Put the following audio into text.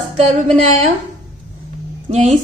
Curve बनाया, यहीं।